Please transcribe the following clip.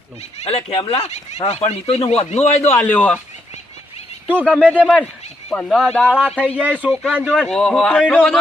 એટલે ખેમલા, પણ મી તો એનો હોદનો વાયદો આલ્યો હો. તું ગમે તે મન 15 દાડા થઈ જાય છોકરાને જોવા. હું તો ઓહો, આટલો એનો બધો.